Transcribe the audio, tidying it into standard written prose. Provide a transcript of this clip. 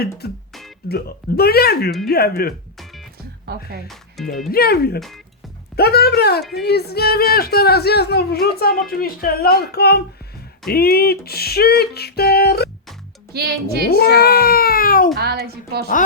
No nie wiem, nie wiem. Okej. No nie wiem. No dobra, nic nie wiesz, teraz ja znowu rzucam oczywiście lotką i 3, 4. 50. Wow! Ale ci poszło.